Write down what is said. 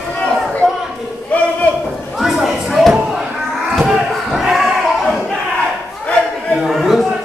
Just absorbing. You know,